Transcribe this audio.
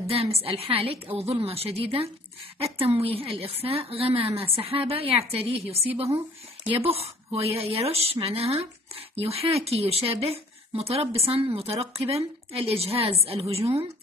الدامس الحالك أو ظلمة شديدة، التمويه الإخفاء، غمامة سحابة، يعتريه يصيبه، يبخ هو يرش معناها، يحاكي يشابه، متربصا مترقبا، الإجهاز الهجوم.